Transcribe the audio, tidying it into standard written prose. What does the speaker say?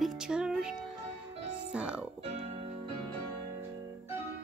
Picture. So.